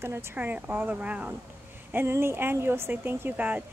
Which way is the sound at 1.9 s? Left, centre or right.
Right.